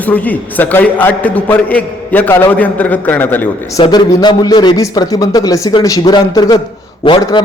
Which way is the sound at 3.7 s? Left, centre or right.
Left.